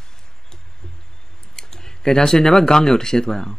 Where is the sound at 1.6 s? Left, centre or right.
Centre.